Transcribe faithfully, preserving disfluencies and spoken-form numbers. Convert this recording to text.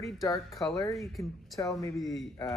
Pretty dark color. You can tell maybe uh,